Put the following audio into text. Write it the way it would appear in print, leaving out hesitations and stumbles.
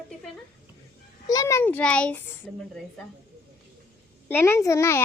Tiffin? Lemon rice. Lemon రైసా? Lemons ఉన్నాయా?